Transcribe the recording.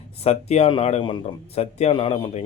சத்யா நாடக மன்றம். சத்யா நாடக மன்றம்.